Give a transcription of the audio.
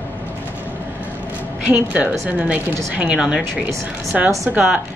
Paint those and then they can just hang it on their trees. So I also got